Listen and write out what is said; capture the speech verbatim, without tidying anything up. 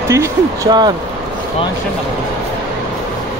तीन चार। पाँच।